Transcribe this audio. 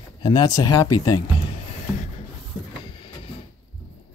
And that's a happy thing.